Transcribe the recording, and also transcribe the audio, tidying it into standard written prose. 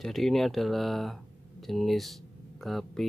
Jadi ini adalah jenis gapi.